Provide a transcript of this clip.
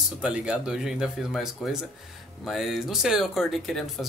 Tá ligado? Hoje eu ainda fiz mais coisa, mas não sei, eu acordei querendo fazer.